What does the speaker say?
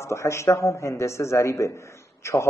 و 8 دهم هندسه ضریب.